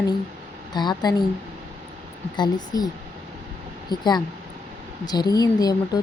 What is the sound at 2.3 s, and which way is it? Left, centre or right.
Speech, centre.